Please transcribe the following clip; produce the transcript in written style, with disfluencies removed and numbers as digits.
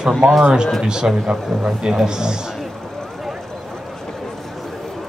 For Mars to be setting up there right now. Yes.